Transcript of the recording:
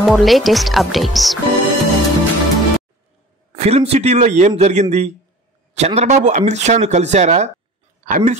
More latest updates. Film సిటీలో ఏం జరిగింది? చంద్రబాబు అమిత్ షాను కలిశారా? అమిత్